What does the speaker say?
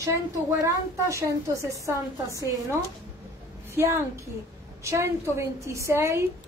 140, 160 seno, fianchi 126.